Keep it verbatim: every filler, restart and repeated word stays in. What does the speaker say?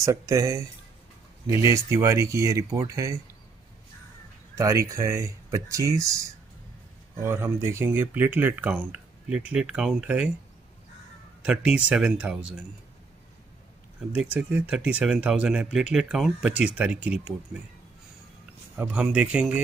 सकते हैं नीलेश तिवारी की ये रिपोर्ट है, तारीख है पच्चीस और हम देखेंगे platelet count. Platelet count है thirty seven thousand. अब देख सकते हैं thirty seven thousand है प्लेटलेट काउंट पच्चीस तारीख की रिपोर्ट में। अब हम देखेंगे।